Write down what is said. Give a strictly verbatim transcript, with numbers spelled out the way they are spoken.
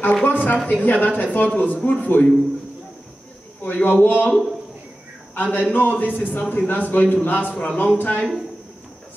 I've got something here that I thought was good for you, for your wall, and I know this is something that's going to last for a long time.